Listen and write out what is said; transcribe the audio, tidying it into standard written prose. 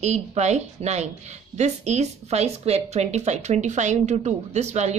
8 by 9. This is 5 square 25, 25 into 2. This value